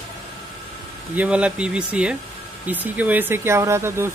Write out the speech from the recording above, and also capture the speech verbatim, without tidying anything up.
ये वाला P V C है। इसी के वजह से क्या हो रहा था दोस्तों।